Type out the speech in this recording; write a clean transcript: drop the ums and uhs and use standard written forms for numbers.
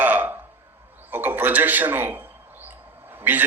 ఒక ప్రొజెక్షను.